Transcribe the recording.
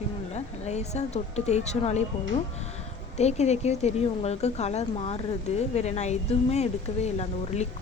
இல்லை, லேசாக தொட்டு தேய்ச்சோனாலே போதும். தேய்க்க தேய்க்கவே தெரியும் உங்களுக்கு கலர் மாறுறது. வேறு நான் எதுவுமே எடுக்கவே இல்லை. அந்த ஒரு.